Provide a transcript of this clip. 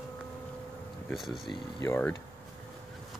This is the yard.